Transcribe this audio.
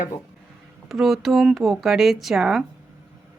প্রথম প্রকারের চা।